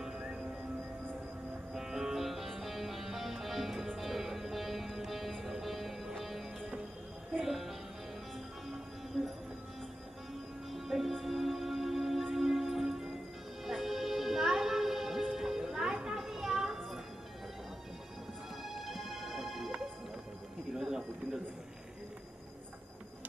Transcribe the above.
ఈరోజు నా పుట్టినరోజు.